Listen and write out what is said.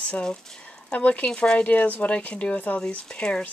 So I'm looking for ideas what I can do with all these pears.